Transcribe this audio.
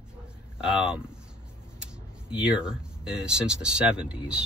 year since the 70s.